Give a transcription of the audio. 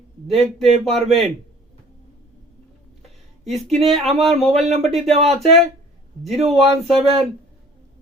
দেখতে পারবেন। স্ক্রিনে আমার মোবাইল নাম্বারটি দেওয়া আছে, 017।